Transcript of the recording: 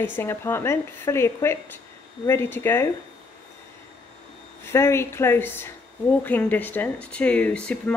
Facing apartment, fully equipped, ready to go. Very close walking distance to